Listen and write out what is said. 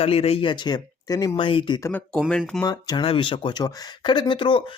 ચાલી રહ્યા છે તેની માહિતી તમે કોમેન્ટમાં જણાવી શકો છો. ખેડૂત મિત્રો.